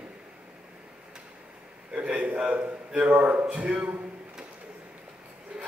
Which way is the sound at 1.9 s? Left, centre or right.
Right.